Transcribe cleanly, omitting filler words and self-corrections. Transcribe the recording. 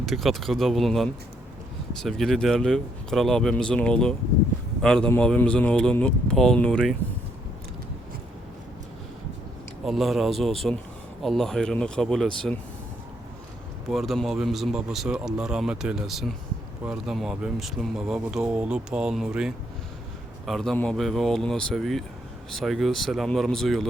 Katkıda bulunan sevgili değerli Kral abimizin oğlu, Erdem abimizin oğlu Paul Nuri. Allah razı olsun. Allah hayrını kabul etsin. Bu Erdem abimizin babası, Allah rahmet eylesin. Bu Erdem abi, Müslüm baba, bu da oğlu Paul Nuri. Erdem abi ve oğluna sevgi, saygı, selamlarımızı yolluyoruz.